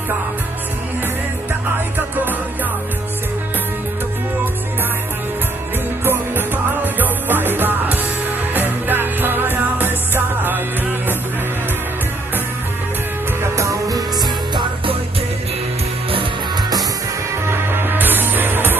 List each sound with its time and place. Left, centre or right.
6.0 s music: right
13.6 s music: right
17.5 s music: right